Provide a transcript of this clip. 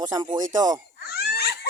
Po ito.